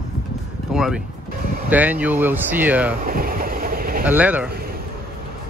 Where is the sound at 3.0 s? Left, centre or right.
Right.